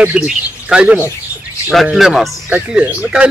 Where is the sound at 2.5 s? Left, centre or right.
Centre.